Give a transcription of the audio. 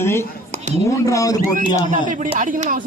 மூன்றாவது போட்டியாக.